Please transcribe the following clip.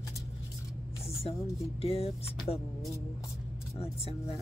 Zombie Dips Bubble. I like the sound of that.